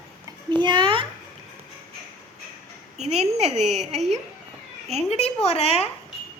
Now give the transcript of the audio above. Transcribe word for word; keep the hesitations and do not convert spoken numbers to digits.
மியா, இது என்னது? ஐயோ, எங்கடி போற?